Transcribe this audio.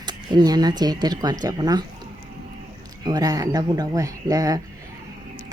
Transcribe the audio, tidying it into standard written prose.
တနံၤညါနီၢ်ကဲတဲတကိးစဲးဖိနီၤ, အဝဲဒၣ်ဒီပုၢ်ဒီဝဲၢ်လၢ